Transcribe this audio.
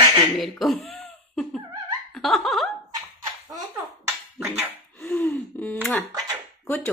मेरे को। कुछ।